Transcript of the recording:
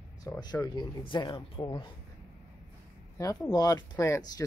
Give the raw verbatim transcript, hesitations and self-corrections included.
So I'll show you an example. I have a lot of plants just